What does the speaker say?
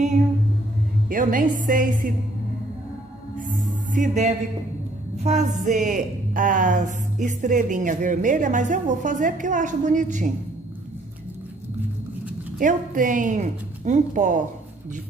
Eu nem sei se deve fazer as estrelinhas vermelhas, mas eu vou fazer porque eu acho bonitinho. Eu tenho um pó de